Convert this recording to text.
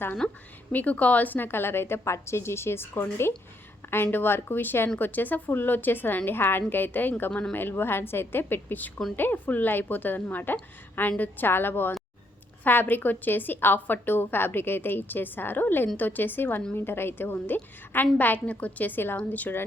మీకు కావాల్సిన కలర్ అయితే పర్చేజ్ చేసేసుకోండి. అండ్ వర్క్ విషయానికి వచ్చేసి ఫుల్ వచ్చేస్తుంది అండి హ్యాండ్కి అయితే. ఇంకా మనం ఎల్బో హ్యాండ్స్ అయితే పెట్టించుకుంటే ఫుల్ అయిపోతుంది అనమాట. అండ్ చాలా బాగుంది. ఫ్యాబ్రిక్ వచ్చేసి హాఫ్ పట్టు ఫ్యాబ్రిక్ అయితే ఇచ్చేసారు. లెంత్ వచ్చేసి 1 మీటర్ అయితే ఉంది. And back neck వచ్చేసి ఇలా ఉంది చూడండి.